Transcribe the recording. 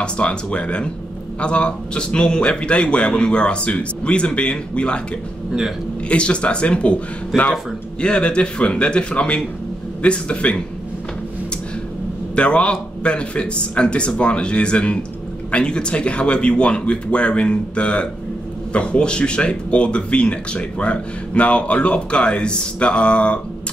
Starting to wear them as our just normal everyday wear when we wear our suits. Reason being, we like it. Yeah. It's just that simple. They're different. Yeah, they're different. They're different. I mean, this is the thing. There are benefits and disadvantages, and you could take it however you want with wearing the horseshoe shape or the V-neck shape, right? Now, a lot of guys that are